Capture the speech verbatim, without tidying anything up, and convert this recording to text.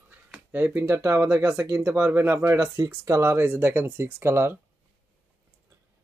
এই প্রিন্টারটা আমাদের কাছে কিনতে পারবেন আপনারা। এটা সিক্স কালার, এই যে দেখেন সিক্স কালার।